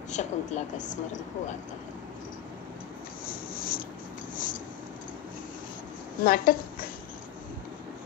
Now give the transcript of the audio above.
शकुंतला का स्मरण हो आता है। नाटक।